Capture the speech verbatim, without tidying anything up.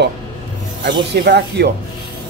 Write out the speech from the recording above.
Ó. Aí você vai aqui, ó.